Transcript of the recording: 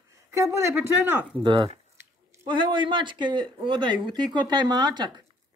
Kad bude pečeno? Da. Pa evo i mačke odaju, ti ko taj mačak.